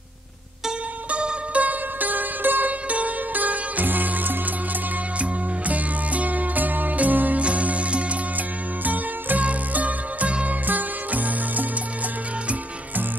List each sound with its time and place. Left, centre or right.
0.7 s music: right
1.5 s music: right
2.9 s music: right
5.2 s music: right
7.4 s music: right